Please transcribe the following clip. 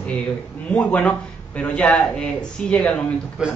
muy bueno, pero ya sí llega el momento que